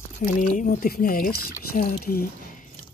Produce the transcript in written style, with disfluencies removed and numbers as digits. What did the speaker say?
Ini motifnya ya guys, bisa di.